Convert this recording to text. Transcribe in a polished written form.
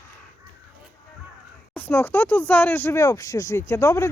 Ясно, хто тут зараз живе в общежитті? Добрий.